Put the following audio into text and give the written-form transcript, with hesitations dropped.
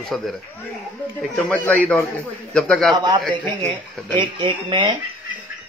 दूसरा दे रहे हैं, एक चम्मच लाइए और के, जब तक आप देखेंगे एक एक में।